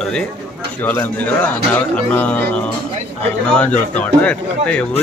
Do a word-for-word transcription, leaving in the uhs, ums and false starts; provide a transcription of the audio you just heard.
అది శివాలయం దగ్గర అన్న అన్న అన్నదానం జరుగుతామట. అంటే ఎవ్రీ.